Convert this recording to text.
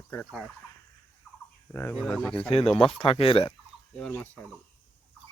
করে খায়। মাছ থাকে এরা। এবার মাছ ছাড় দেবো।